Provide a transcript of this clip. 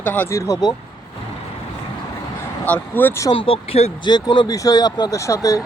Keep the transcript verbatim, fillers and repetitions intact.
হাজির হব। আর কুয়েত সম্পর্কে যে কোনো বিষয়ে আপনাদের সাথে।